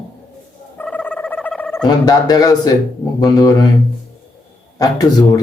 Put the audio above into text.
তোমার দাঁত দেখা যাচ্ছে, মুখ বন্ধ করো। একটু জোরে।